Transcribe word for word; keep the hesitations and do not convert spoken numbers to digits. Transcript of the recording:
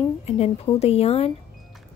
And then pull the yarn.